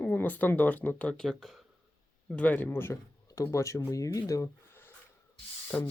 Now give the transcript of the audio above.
Воно стандартно, так як двері, може, хто бачив мої відео. Там.